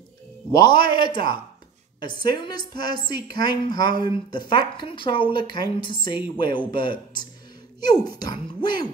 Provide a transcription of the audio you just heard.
Wired up. As soon as Percy came home, the Fat Controller came to see Wilbert. "You've done well,